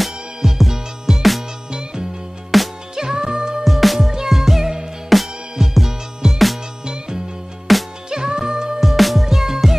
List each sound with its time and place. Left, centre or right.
0.0 s music: centre
1.7 s music: right
2.5 s music: centre
3.0 s music: right
3.6 s music: centre
7.7 s music: centre
8.1 s music: right
8.8 s music: centre